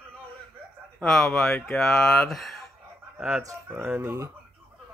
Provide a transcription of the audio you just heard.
Oh my god. That's funny.